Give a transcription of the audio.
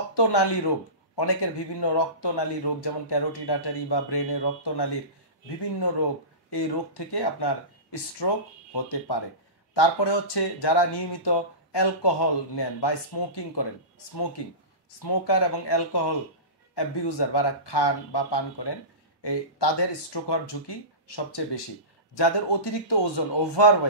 রক্তনালী রোগ, অনেকের বিভিন্ন রক্তনালী রোগ যেমন ক্যারোটিড আর্টারি বা ব্রেনের রক্তনালীর বিভিন্ন রোগ, এই রোগ থেকে আপনার স্ট্রোক হতে পারে। তারপরে হচ্ছে যারা নিয়মিত অ্যালকোহল নেন বা স্মোকিং করেন, স্মোকার এবং অ্যালকোহল অ্যাবিউজার বা খান বা পান করেন, এই তাদের স্ট্রোক হওয়ার ঝুঁকি সবচেয়ে বেশি। যাদের অতিরিক্ত ওজন, ওভারওয়েট।